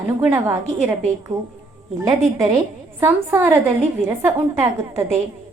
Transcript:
ಅನುಗುಣವಾಗಿ ಇರಬೇಕು. ಇಲ್ಲದಿದ್ದರೆ ಸಂಸಾರದಲ್ಲಿ ವಿರಸ ಉಂಟಾಗುತ್ತದೆ.